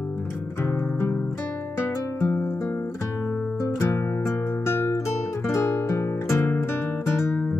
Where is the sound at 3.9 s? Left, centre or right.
Left.